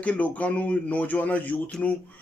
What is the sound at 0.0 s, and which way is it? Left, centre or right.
A man's voice, left.